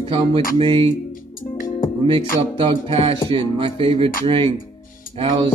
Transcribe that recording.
Come with me. We'll mix up Thug Passion, my favorite drink. L's.